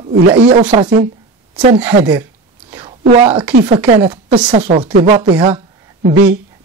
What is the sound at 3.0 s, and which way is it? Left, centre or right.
A woman's voice, right.